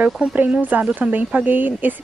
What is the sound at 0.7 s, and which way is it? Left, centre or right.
Speech, right.